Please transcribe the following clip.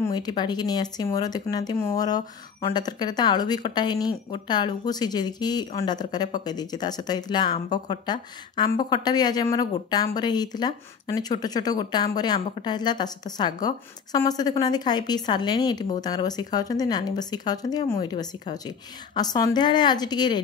ମୁଁ ଏଇଠି ବାଢ଼ିକି ନେଇ ଆସିଛି ମୋର। ଦେଖୁନାହାନ୍ତି, ମୋର ଅଣ୍ଡା ତରକାରୀ ତ ଆଳୁ ବି କଟା ହେଇନି, ଗୋଟା ଆଳୁକୁ ସିଝେଇ ଦେଇକି ଅଣ୍ଡା ତରକାରୀ ପକାଇ ଦେଇଛି। ତା ସହିତ ହେଇଥିଲା ଆମ୍ବ ଖଟା। ଆମ୍ବ ଖଟା ବି ଆଜି ଆମର ଗୋଟା ଆମ୍ବରେ ହେଇଥିଲା, ମାନେ ଛୋଟ ଛୋଟ ଗୋଟା ଆମ୍ବରେ ଆମ୍ବ ଖଟା ହେଇଥିଲା। ତା ସହିତ ଶାଗ। ସମସ୍ତେ ଦେଖୁନାହାନ୍ତି ଖାଇ ପିଇ ସାରିଲେଣି। ଏଇଠି ବୋଉ ତାଙ୍କର ବସିକି ଖାଉଛନ୍ତି, ନାନୀ ବସିକି ଖାଉଛନ୍ତି, ଆଉ ମୁଁ ଏଇଠି ବସିକି ଖାଉଛି। ଆଉ ସନ୍ଧ୍ୟାବେଳେ ଆଜି ଟିକେ।